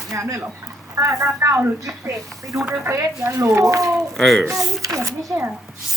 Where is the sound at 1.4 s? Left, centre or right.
Right.